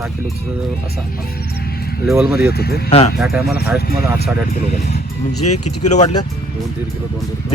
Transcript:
6 किलोचं असा लेवलमध्ये येत होते. त्या टायमाला हायेस्ट मला 8-8.5 किलो झाले. म्हणजे किती किलो वाढलं? 2-1.5 किलो, 2-1.5 किलो.